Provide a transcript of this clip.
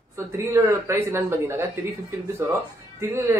So 3 வீலரோட price என்னன்னு பார்த்தீங்கன்னாக்கா 350 rupees வரும். 3 வீலர்.